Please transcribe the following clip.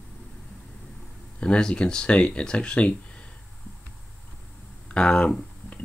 And as you can see, it's actually